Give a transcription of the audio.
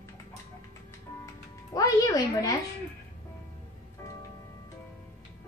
Where are you, Rainbow Dash?